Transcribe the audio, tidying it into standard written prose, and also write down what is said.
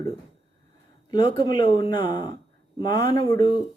లోకములో ఉన్న మానవుడు.